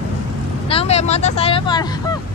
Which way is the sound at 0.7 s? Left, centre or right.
Centre.